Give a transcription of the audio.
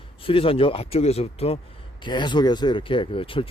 수리산역 앞쪽에서부터 계속해서 이렇게 그 철조.